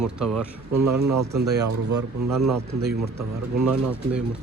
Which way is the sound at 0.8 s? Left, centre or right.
Right.